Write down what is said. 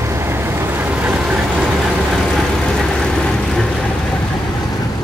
(no speech)